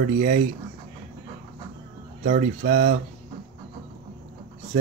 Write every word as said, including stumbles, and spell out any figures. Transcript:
thirty-eight, thirty-five,